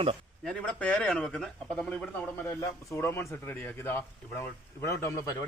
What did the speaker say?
ഞാനിവിടെ പേരയാണ് വെക്കുന്നത്. അപ്പൊ നമ്മൾ ഇവിടെ അവിടെ വരെ എല്ലാം സൂഡോമോൺസ് ഇട്ട് റെഡിയാക്കി. ഇതാ ഇവിടെ നമ്മൾ പരിപാടി.